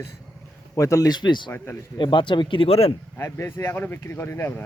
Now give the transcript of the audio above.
45 piece. 45। এ বাচ্চা বিক্রি করেন? হ্যাঁ, বেশি এখনো বিক্রি করি না আমরা।